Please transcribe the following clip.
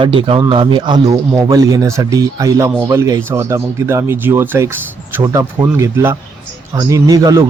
या ठिकाणाहून आम्ही आलो मोबाईल घेण्यासाठी. आईला मोबाईल घ्यायचा होता. मग तिथं आम्ही जिओचा एक छोटा फोन घेतला आणि निघालो.